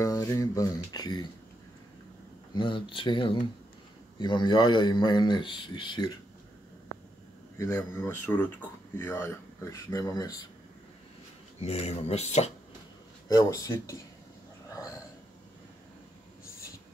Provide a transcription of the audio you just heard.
Ribači na cel. Imam jaja i majonez i sir. I nema, ima surutku i jaja. Viš, nema mesa. Nema mesa. Evo siti. Siti.